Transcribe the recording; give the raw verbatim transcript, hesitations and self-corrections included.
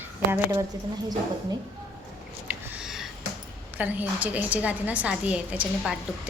या बेडवरती तर नाही झोपत मी, कारण ह्यांची ह्याची गादी ना साधी आहे, त्याच्याने पाठ दुखते.